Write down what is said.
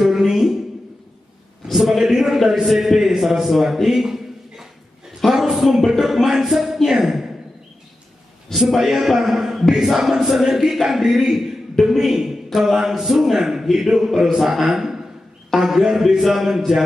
Joni sebagai dirut dari CV Saraswati harus membentuk mindsetnya supaya apa? Bisa mensinergikan diri demi kelangsungan hidup perusahaan agar bisa menjaga.